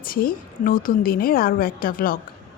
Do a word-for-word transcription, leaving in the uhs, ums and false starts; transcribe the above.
নতুন দিনের আরও একটা ভ্লগ।